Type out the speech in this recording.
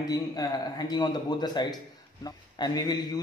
Hanging on the both the sides. And we will use.